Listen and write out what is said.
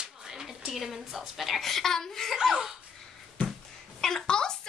Idina Menzel's better. And also,